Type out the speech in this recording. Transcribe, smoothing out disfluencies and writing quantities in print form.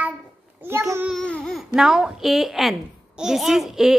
ठीक है। Now AN, this is